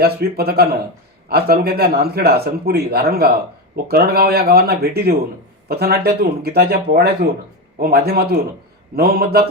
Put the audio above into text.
या स्वीप पथकानं आज तालुक्यातल्या नांदखेडा, सनपुरी, धारणगाव व करडगाव या गावांना भेटी देऊन पथनाट्यातून, गीताच्या पोवाड्यातून व माध्यमातून नवमतदार.